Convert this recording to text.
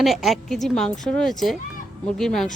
এখানে 1 কেজি মাংস রয়েছে, মুরগির মাংস।